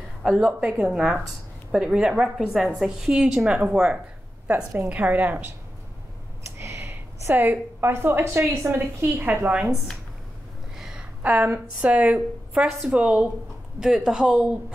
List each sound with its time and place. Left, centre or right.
0.2 s a woman's voice: centre
4.8 s speech: right
6.8 s a woman's voice: right
10.8 s a sound: centre
11.2 s speech: right
12.6 s a woman's voice: centre